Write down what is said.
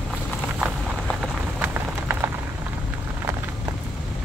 (no speech)